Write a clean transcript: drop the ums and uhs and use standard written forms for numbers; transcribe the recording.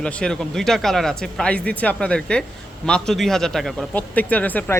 সেরকম দুইটা কালার আছে। প্রাইস দিচ্ছে আপনাদেরকে মাত্র 2000 টাকা করে। প্রত্যেকটা ড্রেসের প্রাইস।